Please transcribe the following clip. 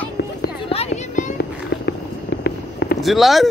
Did you light it yet, man? Did you light it?